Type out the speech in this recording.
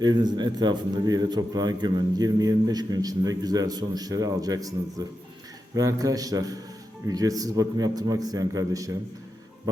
Evinizin etrafında bir yere toprağa gömün. 20-25 gün içinde güzel sonuçları alacaksınızdır. Ve arkadaşlar, ücretsiz bakım yaptırmak isteyen kardeşlerim,